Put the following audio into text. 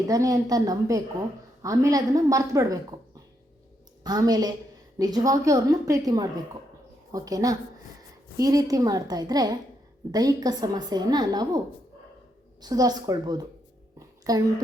ಇದ್ದಾನೆ ಅಂತ ನಂಬಬೇಕು. ಆಮೇಲೆ ಅದನ್ನು ಮರ್ತು ಬಿಡಬೇಕು. ಆಮೇಲೆ ನಿಜವಾಗಿಯೂ ಅವ್ರನ್ನ ಪ್ರೀತಿ ಮಾಡಬೇಕು. ಓಕೆನಾ? ಈ ರೀತಿ ಮಾಡ್ತಾಯಿದ್ರೆ ದೈಹಿಕ ಸಮಸ್ಯೆಯನ್ನು ನಾವು ಸುಧಾರಿಸ್ಕೊಳ್ಬೋದು.